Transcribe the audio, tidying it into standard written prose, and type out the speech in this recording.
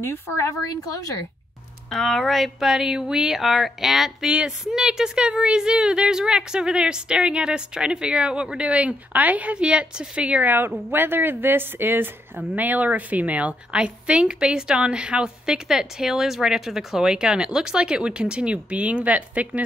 New forever enclosure. All right, buddy, we are at the Snake Discovery Zoo. There's Rex over there staring at us, trying to figure out what we're doing. I have yet to figure out whether this is a male or a female. I think based on how thick that tail is right after the cloaca, and it looks like it would continue being that thickness.